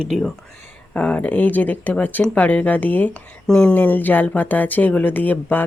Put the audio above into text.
Video. আর এই যে দেখতে পাচ্ছেন পাড়ের গা দিয়ে নীল নীল জাল পাতা আছে, এগুলো দিয়ে বাঘ।